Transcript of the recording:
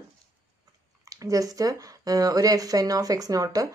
Just ഒരു f n of x naught.